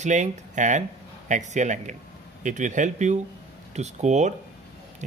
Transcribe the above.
Length and axial angle. It will help you to score.